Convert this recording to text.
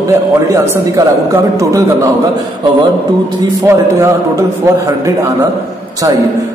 हमने already answer निकाला उनका हमें टोटल करना होगा और 1 2 3 4 है तो यहाँ टोटल 400 आना चाहिए।